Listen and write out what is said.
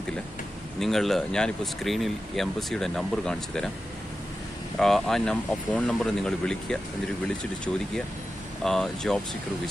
ഞാനിപ്പോൾ സ്ക്രീനിൽ എംബസിയുടെ നമ്പർ കാണിച്ചു തരാം. ആ ഫോൺ നമ്പർ നിങ്ങൾ വിളിക്കുക. എന്നിട്ട് വിളിച്ചിട്ട് ചോദിക്കുക, ജോബ് സീക്കർ.